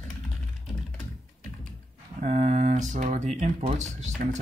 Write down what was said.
So the input is just going to